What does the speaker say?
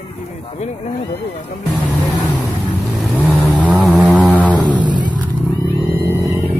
Tapi ini.